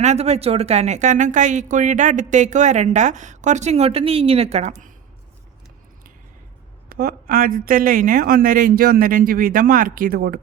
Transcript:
അത് വെച്ച് കൊടുക്കാൻ. കാരണം കൈക്കുഴിയുടെ അടുത്തേക്ക് വരണ്ട, കുറച്ചിങ്ങോട്ട് നീങ്ങി നിൽക്കണം. അപ്പോൾ ആദ്യത്തെ ലൈന് 1.5 ഇഞ്ച് 1.5 ഇഞ്ച് വീതം മാർക്ക് ചെയ്ത് കൊടുക്കുക.